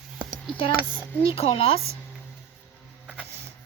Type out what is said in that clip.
I teraz Nikolas.